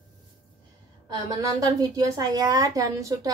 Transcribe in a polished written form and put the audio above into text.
menonton video saya dan sudah.